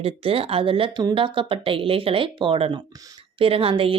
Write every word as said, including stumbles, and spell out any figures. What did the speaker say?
எடுத்து அதில் துண்டாக்கப்பட்ட இலைகளை போடணும். பிறகு அந்த.